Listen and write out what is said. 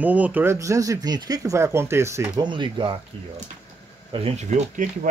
O motor é 220. O que que vai acontecer? Vamos ligar aqui, ó. Pra gente ver o que que vai.